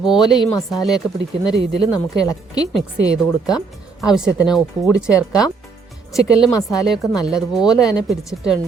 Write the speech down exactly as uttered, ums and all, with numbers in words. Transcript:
അതുപോലെ ഈ മസാലയൊക്കെ പിടിക്കുന്ന രീതിയിൽ നമുക്ക് ഇളക്കി മിക്സ് ചെയ്ത് കൊടുക്കാം. ആവശ്യത്തിന് ഉപ്പ് കൂടി ചേർക്കാം. ചിക്കനിൽ മസാലയൊക്കെ നല്ലതുപോലെ തന്നെ പിടിച്ചിട്ടുണ്ട്.